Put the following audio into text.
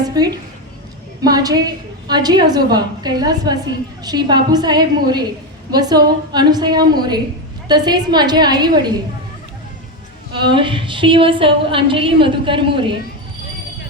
व्यासपीठ, माझे आजी आजोबा कैलासवासी श्री बापूसाहेब मोरे व सौ अनुसया मोरे, तसेच माझे आई वडील श्री व सौ अंजली मधुकर मोरे.